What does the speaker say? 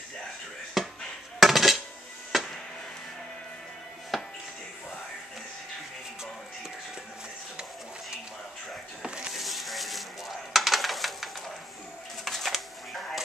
Disastrous. It's day 5, and the 6 remaining volunteers are in the midst of a 14-mile trek to the next. They were stranded in the wild and struggled to find food.